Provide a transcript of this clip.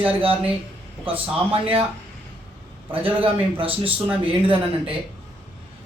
గారిని ఒక సామాన్య ప్రజలుగా మేము ప్రశ్నిస్తున్నాం. ఏంటిదనంటే,